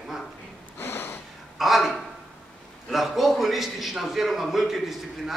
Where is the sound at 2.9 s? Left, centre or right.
Centre.